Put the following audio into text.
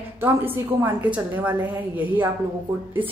तो हम इसी को मान के चलने वाले हैं, यही आप लोगों को इसी।